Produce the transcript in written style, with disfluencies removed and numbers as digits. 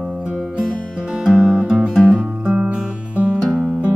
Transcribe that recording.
(no speech)